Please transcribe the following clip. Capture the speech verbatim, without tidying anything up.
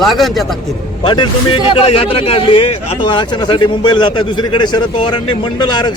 लागन त्या ताकदीने. पाटील, तुम्ही एकीकडे यात्रा काढली, आता आरक्षणासाठी मुंबईला जाताय, दुसरीकडे शरद पवारांनी मंडल आरक्षण.